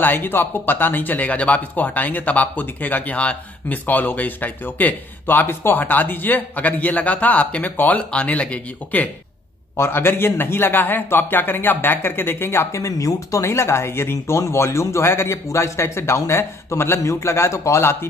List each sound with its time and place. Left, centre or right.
0.0 s speech: left
9.8 s a man's voice: left
12.9 s speech: left
13.5 s speech: left